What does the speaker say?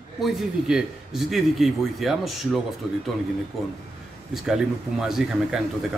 Βοηθήθηκε, ζητήθηκε η βοήθειά μας του Συλλόγου Αυτοδυτών Γυναικών της Καλύμνου, που μαζί είχαμε κάνει το